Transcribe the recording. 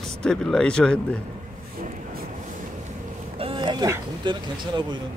Stabilizer 했네. 붕대는 괜찮아 보이는데.